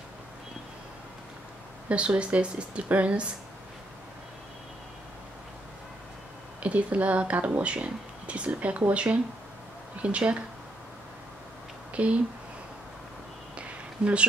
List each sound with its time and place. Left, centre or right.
1.9 s speech: right
6.6 s speech: right
11.9 s speech: right
13.6 s a sound: right